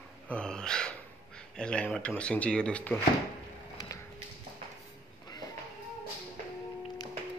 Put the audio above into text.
और अगला inverter machine चाहिए दोस्तों।